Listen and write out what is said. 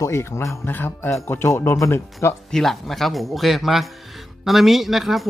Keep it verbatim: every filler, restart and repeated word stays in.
ตัวเอกของเรานะครับเออโกโจโดนผนึกก็ทีหลังนะครับผมโอเคมา นานามินะครับ